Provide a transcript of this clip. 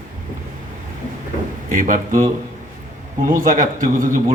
এইবার তো কোনো জায়গার থেকে যদি।